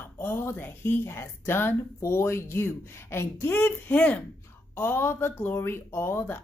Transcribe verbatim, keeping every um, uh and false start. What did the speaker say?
All that he has done for you and give him all the glory, all the